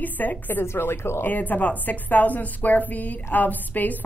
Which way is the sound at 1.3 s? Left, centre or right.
Left.